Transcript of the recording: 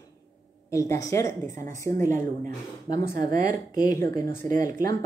El taller de sanación de la luna. Vamos a ver qué es lo que nos hereda el clan.